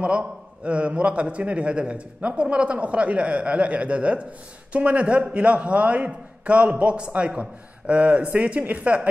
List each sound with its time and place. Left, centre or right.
0.0 s a man's voice: right